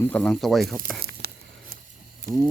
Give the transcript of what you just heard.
กำลังตะไว้ครับ